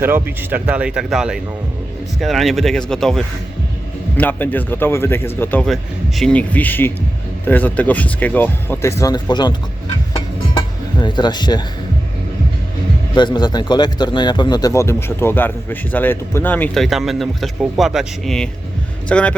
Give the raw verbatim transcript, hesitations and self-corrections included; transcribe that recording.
Robić i tak dalej, i tak dalej. No, generalnie wydech jest gotowy, napęd jest gotowy, wydech jest gotowy, silnik wisi, to jest od tego wszystkiego, od tej strony w porządku. No i teraz się wezmę za ten kolektor, no i na pewno te wody muszę tu ogarnąć, bo jeśli zaleję tu płynami, to i tam będę mógł też poukładać i co najpierw.